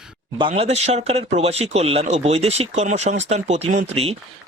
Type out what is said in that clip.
বাংলাদেশ সরকারের প্রবাসী কল্যাণ ও বৈদেশিক কর্মসংস্থান প্রতিমন্ত্রী।